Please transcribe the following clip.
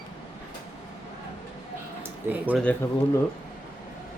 এরপরে দেখাবো হলো।